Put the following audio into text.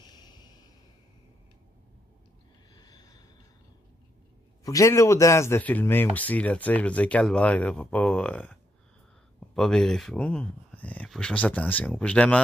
Faut que j'aie l'audace de filmer aussi, là, tu sais, je veux dire, calvaire, là, faut pas virer fou. Faut que je fasse attention. Faut que je demande.